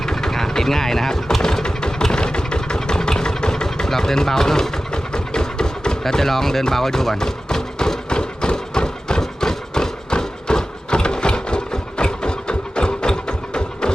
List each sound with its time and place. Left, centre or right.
0.0 s vehicle: centre
5.1 s music: centre
10.1 s a sound: centre